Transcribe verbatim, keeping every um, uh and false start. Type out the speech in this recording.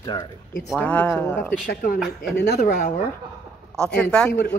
Starting. It's starting, so we'll have to check on it in another hour I'll check back. and see what it looks.